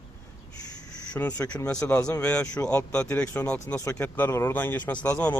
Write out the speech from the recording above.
Şunun sökülmesi lazım veya şu altta direksiyon altında soketler var. Oradan geçmesi lazım ama.